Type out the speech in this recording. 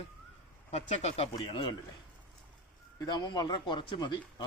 പച്ചക്കക്കാപ്പൊടിയാണ്, അത് കണ്ടില്ലേ? ഇതാകുമ്പം വളരെ കുറച്ച് മതി.